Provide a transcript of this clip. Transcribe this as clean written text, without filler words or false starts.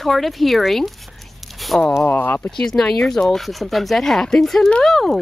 Hard of hearing. Aw, but she's 9 years old, so sometimes that happens. Hello.